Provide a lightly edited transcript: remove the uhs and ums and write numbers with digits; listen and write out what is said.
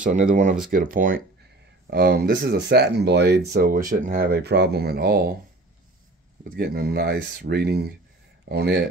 So neither one of us get a point. This is a satin blade, so we shouldn't have a problem at all with getting a nice reading on it.